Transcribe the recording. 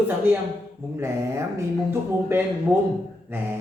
สามเหลี่ยมมุมแหลมมีมุมทุกมุมเป็นมุมแหล